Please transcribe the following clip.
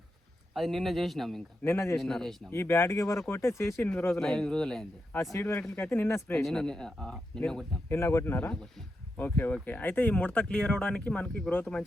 అది నిన్న చేసినాం ఇంకా. నిన్న చేసినారు. చేసినాం. ఈ బ్యాడ్కి వరకు ఒకటే చేసి 8 రోజులు అయింది. 8 రోజులు అయింది. ఆ సీడ్ వెరైటీలకి అయితే నిన్న స్ప్రే నిన్న కొట్టినాం. నిన్న కొట్టినారా? నిన్న కొట్టినాం. ఓకే. అయితే ఈ ముడత క్లియర్ అవడానికి మనకి గ్రోత్ మంచి.